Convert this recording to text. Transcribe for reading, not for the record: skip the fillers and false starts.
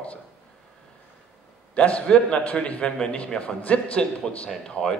Das wird natürlich, wenn wir nicht mehr von 17% heute